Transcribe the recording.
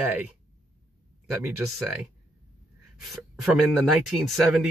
Let me just say. From in the 1970s.